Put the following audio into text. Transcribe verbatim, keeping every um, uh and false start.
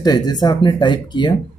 जैसा आपने टाइप किया।